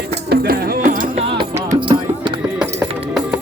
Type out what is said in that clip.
দেওয়ানা বানাইছে।